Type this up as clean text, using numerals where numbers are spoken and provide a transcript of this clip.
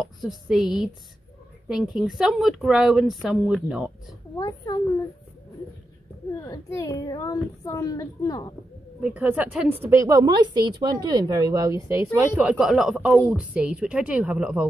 Lots of seeds, thinking some would grow and some would not. Why some would do and some would not? Because that tends to be, well, my seeds weren't doing very well, you see, so I thought I'd got a lot of old seeds, which I do have a lot of old.